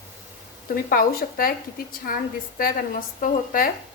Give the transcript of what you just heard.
तुम्ही पाहू शकताय किती छान दिसत आहेत आणि मस्त होत आहेत.